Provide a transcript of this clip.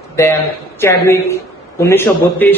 দেন Chadwick 1932।